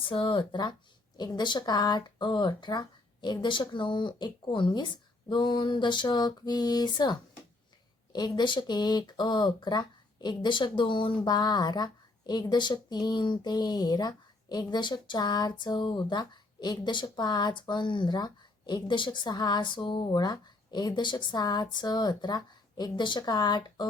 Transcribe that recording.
17, 1 दशक 8 18, 1 दशक 9 19, 2 दशक 20, 1 दशक 1 11, 1 दशक 2 12, 1 दशक 3 13, 1 दशक 4 14, 1 दशक 5 15, 1 दशक 6 16, 1 दशक 7 17, 1 दशक 8.